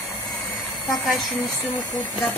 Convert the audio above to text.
Пока еще не всю муку добавила.